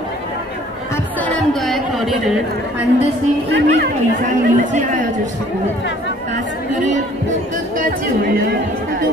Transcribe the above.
앞사람과의 거리를 반드시 1m 이상 유지하여 주시고 마스크를 코 끝까지 올려 착용.